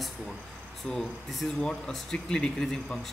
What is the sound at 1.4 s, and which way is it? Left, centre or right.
Speech, left.